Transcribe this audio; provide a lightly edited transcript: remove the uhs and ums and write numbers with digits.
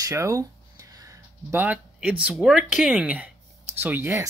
Show, but it's working. So yes.